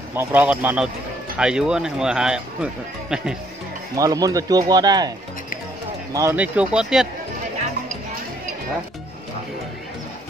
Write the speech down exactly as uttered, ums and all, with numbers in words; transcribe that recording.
បងប្រុសគាត់មកនៅថៃយូរណាមើលហើយមកលមុនក៏ជួបគាត់ដែរមកនេះជួបគាត់ទៀត។